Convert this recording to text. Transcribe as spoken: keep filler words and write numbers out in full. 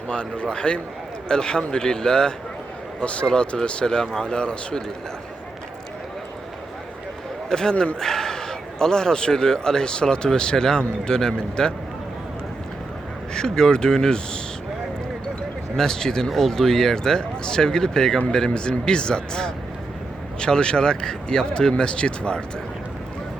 Bismillahirrahmanirrahim. Elhamdülillah ve salatu ve selamu ala Resulillah. Efendim, Allah Resulü aleyhissalatu vesselam döneminde şu gördüğünüz mescidin olduğu yerde sevgili Peygamberimizin bizzat çalışarak yaptığı mescit vardı.